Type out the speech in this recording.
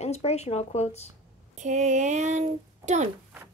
Inspirational quotes. Okay, and done.